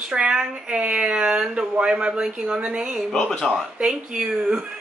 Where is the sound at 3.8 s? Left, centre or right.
Centre.